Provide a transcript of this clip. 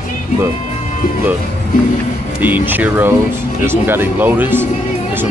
Look, look. Eating churros. This one got a lotus. This one